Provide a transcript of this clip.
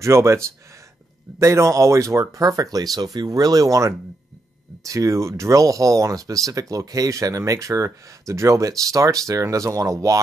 Drill bits, they don't always work perfectly. So if you really want to drill a hole on a specific location and make sure the drill bit starts there and doesn't want to walk